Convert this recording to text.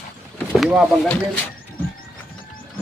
Hindi mga bangga, sir.